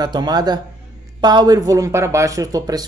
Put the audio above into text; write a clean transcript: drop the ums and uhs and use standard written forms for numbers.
Na tomada, power, volume para baixo, eu estou pressionando.